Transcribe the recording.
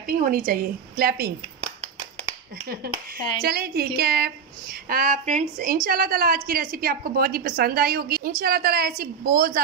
Clapping होनी चाहिए, clapping. चलें ठीक है फ्रेंड्स, इंशाअल्लाह ताला आज की रेसिपी आपको बहुत ही पसंद आई होगी। इंशाअल्लाह ताला ऐसी बहुत।